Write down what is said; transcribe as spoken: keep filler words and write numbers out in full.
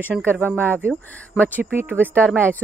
કરવામાં આવ્યું. મચ્છીપીઠ વિસ્તારમાં.